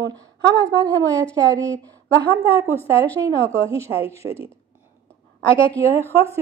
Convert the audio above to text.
هم از من حمایت کردید و هم در گسترش این آگاهی شریک شدید. اگر گیاه خاصی.